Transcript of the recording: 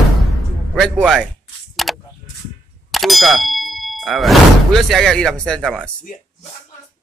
Red boy. Chuka. Alright. Who you say I get leader for St. Thomas?